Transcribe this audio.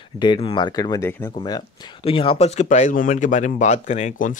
Date में market में देखने को मिला। तो यहाँ पर इसके प्राइस मूवमेंट के बारे में बात करें, कौन